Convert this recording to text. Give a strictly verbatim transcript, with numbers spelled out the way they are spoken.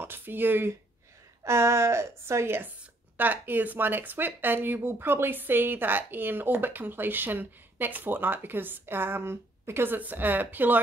For you. Uh, so yes, that is my next W I P, and you will probably see that in all but completion next fortnight because um, because it's a pillow.